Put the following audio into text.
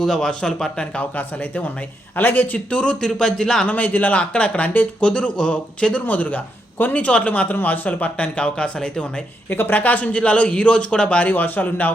వర్షాలు పడటానికి అవకాశాలు అయితే ఉన్నాయి. అలాగే చిత్తూరు, తిరుపతి జిల్లా, అన్నమయ్య జిల్లాలో అక్కడక్కడ అంటే చెదురుమదురుగా కొన్ని చోట్ల మాత్రం వర్షాలు పడటానికి అవకాశాలు అయితే ఉన్నాయి. ఇక ప్రకాశం జిల్లాలో ఈ రోజు కూడా భారీ వర్షాలు ఉండే